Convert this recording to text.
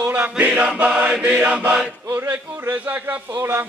Birambai, birambai. Curre, curre sa crapola.